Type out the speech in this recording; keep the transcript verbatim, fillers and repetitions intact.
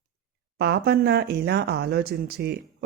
పాపన్న ఇలా ఆలోచించి.